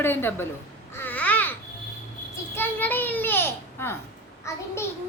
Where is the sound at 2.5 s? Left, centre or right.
Centre.